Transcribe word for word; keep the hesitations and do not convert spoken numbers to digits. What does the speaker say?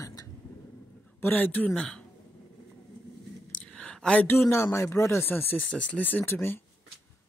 But I do now. I do now, my brothers and sisters. Listen to me.